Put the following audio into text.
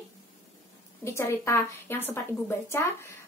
Di cerita yang sempat Ibu baca,